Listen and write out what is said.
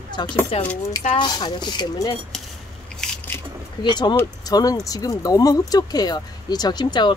적심 자국을 싹 가렸기 때문에 그게 저는 지금 너무 흡족해요. 이 적심 자국을.